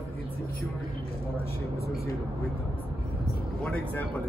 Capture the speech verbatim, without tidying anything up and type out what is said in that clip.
Insecurity or shame associated with us. One example.